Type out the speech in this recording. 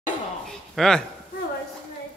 Nei.